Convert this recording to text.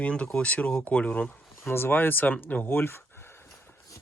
Він такого сірого кольору. Називається Гольф.